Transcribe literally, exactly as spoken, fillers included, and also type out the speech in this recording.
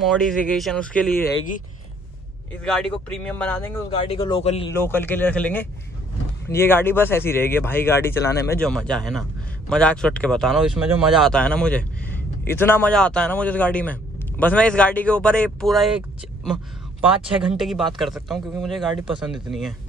Modification उसके लिए रहेगी। इस गाड़ी को प्रीमियम बना देंगे, उस गाड़ी को लोकल लोकल के लिए रख लेंगे। ये गाड़ी बस ऐसी रहेगी भाई। गाड़ी चलाने में जो मज़ा है ना, मजाक सुट के बता रहा हूँ, इसमें जो मज़ा आता है ना मुझे, इतना मज़ा आता है ना मुझे इस गाड़ी में। बस मैं इस गाड़ी के ऊपर एक पूरा एक पाँच छः घंटे की बात कर सकता हूँ, क्योंकि मुझे गाड़ी पसंद इतनी है।